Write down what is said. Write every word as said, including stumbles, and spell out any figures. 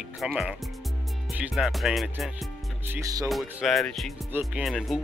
Come out. She's not paying attention. She's so excited. She's looking and who.